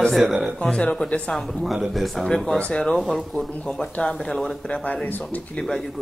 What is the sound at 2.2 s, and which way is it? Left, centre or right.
Speech, centre.